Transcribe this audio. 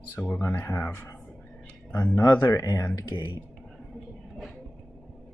So we're going to have another AND gate.